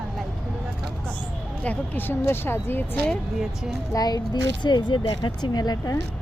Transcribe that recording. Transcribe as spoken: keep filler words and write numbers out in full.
দেখো কি সুন্দর সাজিয়েছে, দিয়েছে, লাইট দিয়েছে। এই যে দেখাচ্ছি মেলাটা।